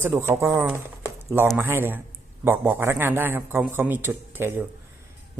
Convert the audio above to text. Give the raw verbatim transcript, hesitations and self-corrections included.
สดุเขาก็ ลองมาให้เลยครับบอกบอกพนักงานได้ครับเขาเขามีจุด test อยู่